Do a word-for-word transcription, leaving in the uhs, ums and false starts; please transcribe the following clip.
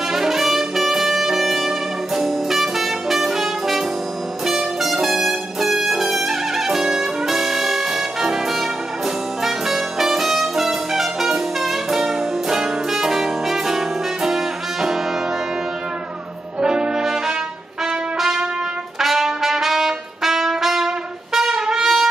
(no speech)